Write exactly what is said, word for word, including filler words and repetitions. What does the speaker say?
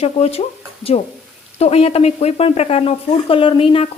શકો છો. જો, તો અહીંયા તમે કોઈ પણ પ્રકારનો ફૂડ કલર નહીં નાખો.